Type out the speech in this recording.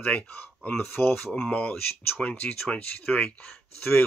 On the 4th of March 2023, 3